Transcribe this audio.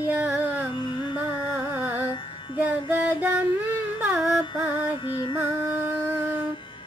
Amba Jagdamba पाहि मां.